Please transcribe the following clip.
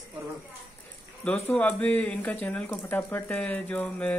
दोस्तों अब इनका चैनल को फटाफट जो मैं।